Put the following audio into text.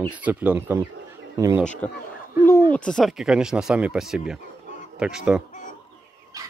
С цыпленком немножко. Ну, цесарки, конечно, сами по себе. Так что.